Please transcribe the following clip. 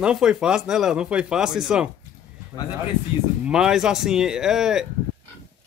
Não foi fácil, né, Léo? Não foi fácil, São. Mas é preciso. Mas assim, é.